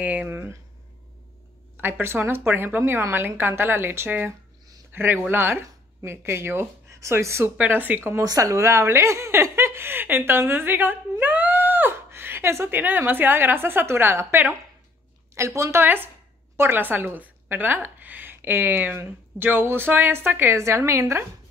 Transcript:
Hay personas, por ejemplo, a mi mamá le encanta la leche regular, que yo soy súper así como saludable. Entonces digo, no, eso tiene demasiada grasa saturada. Pero el punto es por la salud, ¿verdad? Yo uso esta que es de almendra.